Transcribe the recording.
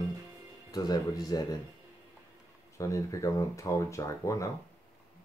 Does everybody's head in. So I need to pick up an Atari Jaguar now.